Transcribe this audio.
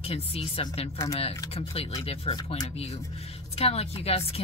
can see something from a completely different point of view. It's kind of like you guys can